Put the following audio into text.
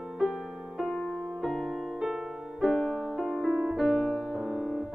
(no speech)